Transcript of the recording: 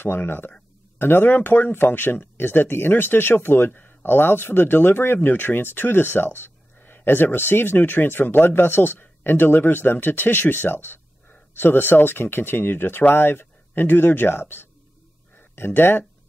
One another. Another important function is that the interstitial fluid allows for the delivery of nutrients to the cells, as it receives nutrients from blood vessels and delivers them to tissue cells, so the cells can continue to thrive and do their jobs. And that